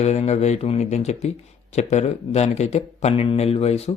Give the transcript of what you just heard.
విధంగా వెయిట్ ఉండిద్ది అని చెప్పారు. దానికైతే 12 నెలల వయసు.